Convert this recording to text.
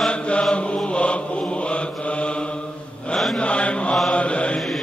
وقوته أنعم علينا.